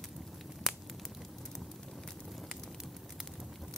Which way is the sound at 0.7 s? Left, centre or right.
Centre.